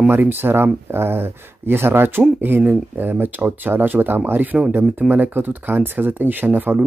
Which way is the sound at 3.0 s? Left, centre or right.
Right.